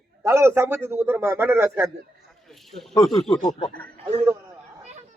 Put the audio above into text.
தலைவர் சம்பத்தத்துக்கு உத்தரமா மன்னர் வாசிக்காரது. அது கூட.